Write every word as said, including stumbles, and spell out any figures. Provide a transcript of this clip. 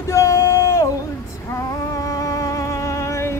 Old time.